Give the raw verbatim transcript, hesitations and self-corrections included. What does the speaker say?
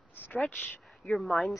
Stretch your mind.